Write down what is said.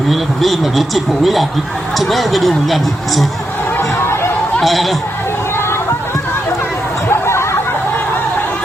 นี้แล้วผมได้ยินแบบนี้จิตผมก็อยากชะโงกไปดูเหมือนกัน อะไรนะ